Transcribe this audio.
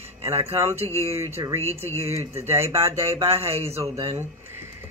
And I come to you to read to you the Day by Day by Hazelden.